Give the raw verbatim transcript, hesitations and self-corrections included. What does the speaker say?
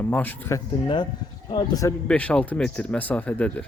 Marşrut xəttindən hardasa bir beş-altı metr məsafədədir.